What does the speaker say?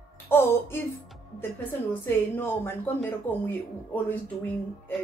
Or if the person will say, no man, kwa mmerekong we always doing.